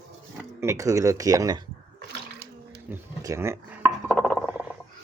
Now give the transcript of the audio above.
ไม่คือเลยเขียงเนี่ย นี่เขียงเนี่ย